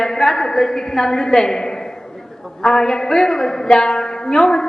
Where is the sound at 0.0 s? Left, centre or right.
Centre.